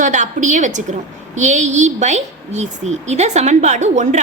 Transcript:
அதை அப்படியே வச்சுக்கிறோம். AE by EC. இதை சமன்பாடு 1.